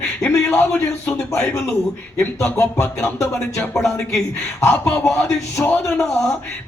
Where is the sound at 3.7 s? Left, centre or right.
Centre.